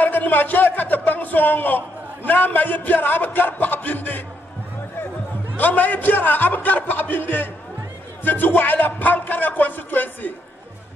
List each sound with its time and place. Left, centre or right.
0.0 s speech: left
5.6 s a man's voice: left